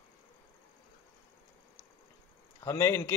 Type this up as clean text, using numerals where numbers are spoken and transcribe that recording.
हमें इनकी।